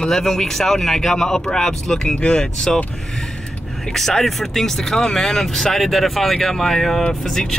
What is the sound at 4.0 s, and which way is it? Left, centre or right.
Speech, centre.